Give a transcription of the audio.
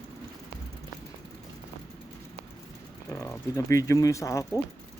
Grabe na video mo yung sako.